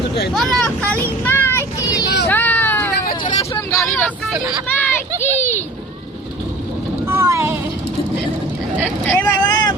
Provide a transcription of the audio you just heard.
বলো কালী মা কি। আমরা চলে আসলাম, গাড়ি বাজছে না। কালী মা কি। এ বাবা।